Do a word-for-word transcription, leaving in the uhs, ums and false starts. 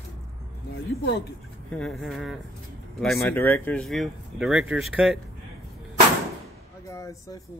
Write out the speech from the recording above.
Nah, you broke it. Like my director's view, director's cut. Hi guys, safely.